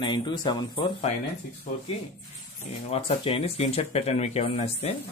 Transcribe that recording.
92745964కి WhatsApp చేయండి. Screen shot పెట్టండి మీకు ఏమన్నా నచ్చితే.